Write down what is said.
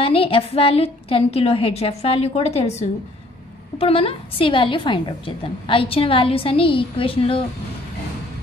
అలానే F value 10 kilo hertz, F value కూడా తెలుసు. ఇప్పుడు మనం C value find out చేద్దాం. ఆ ఇచ్చిన వాల్యూస్ అన్నీ ఈ ఈక్వేషన్లో.